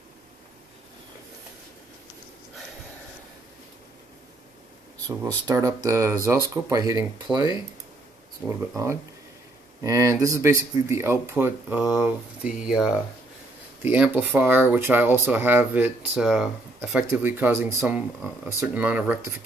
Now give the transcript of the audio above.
So we'll start up the ZelScope by hitting play. It's a little bit odd. And this is basically the output of the amplifier, which I also have it effectively causing a certain amount of rectification.